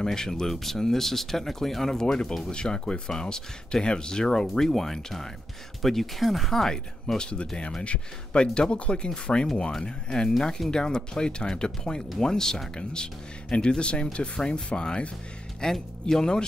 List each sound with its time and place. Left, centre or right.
0.0 s speech: centre
2.5 s speech: left
7.2 s speech: left
15.7 s speech: centre